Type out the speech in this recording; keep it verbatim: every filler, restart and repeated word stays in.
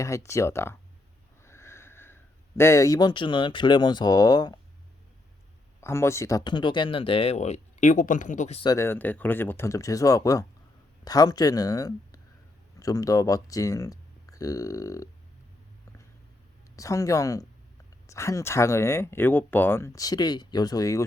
할지어다. 네, 이번 주는 빌레몬서 한 번씩 다 통독했는데 일곱 번 통독했어야 되는데 그러지 못한 점 죄송하고요. 다음 주에는 좀 더 멋진 그 성경 한 장을 일곱 번 칠 일 연속 읽을.